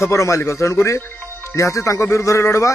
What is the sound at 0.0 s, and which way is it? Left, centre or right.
Speech, left.